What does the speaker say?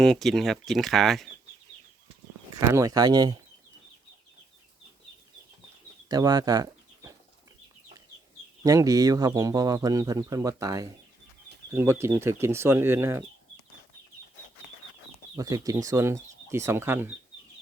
งูกินครับ กินขา ขาหน่อยขาใหญ่ แต่ว่าก็ ยังดีอยู่ครับผมเพราะว่าเพิ่นบ่ตาย เพิ่นบ่กินถือกินส่วนอื่นนะครับ บ่ถือกินส่วนที่สำคัญ